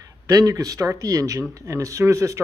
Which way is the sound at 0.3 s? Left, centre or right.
Right.